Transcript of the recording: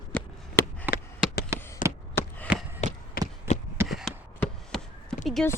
Bir göz.